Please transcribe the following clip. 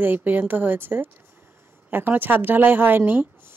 এই পর্যন্ত হয়েছে, এখনও ছাদ ঢালাই হয়নি।